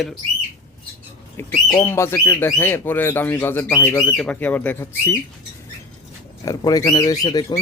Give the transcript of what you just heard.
একটু কম বাজেটের দেখাই, এরপরে দামি বাজেট বা হাই বাজেটের পাখি আবার দেখাচ্ছি। এরপরে এখানে রয়েছে দেখুন।